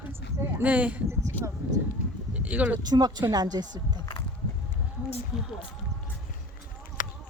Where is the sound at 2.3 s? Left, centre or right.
Centre.